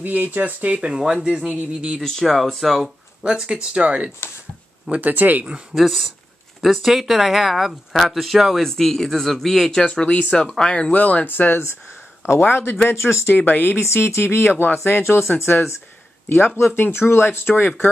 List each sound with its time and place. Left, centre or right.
0.0 s speech: right
2.0 s speech: centre
3.3 s speech: centre
4.9 s speech: right
5.7 s speech: centre
10.9 s speech: left
11.2 s speech: left
12.9 s speech: left
13.3 s speech: left
13.7 s speech: left
16.7 s speech: left